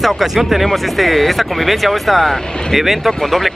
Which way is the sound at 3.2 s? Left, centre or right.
Centre.